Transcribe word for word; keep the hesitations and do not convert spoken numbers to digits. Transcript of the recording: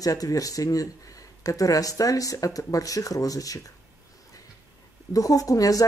Отверстия, которые остались от больших розочек. Духовка у меня